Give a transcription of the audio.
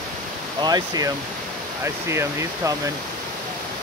Oh, I see him. I see him. He's coming.